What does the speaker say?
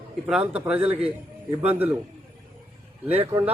ఈ ప్రాంత ప్రజలకి ఇబ్బందులు లేకుండా.